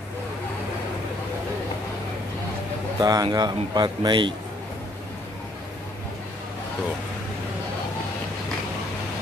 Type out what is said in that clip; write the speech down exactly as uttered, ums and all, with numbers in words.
Tanggal empat Mei. Tuh.